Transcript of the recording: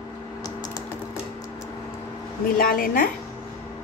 मिला लेना है।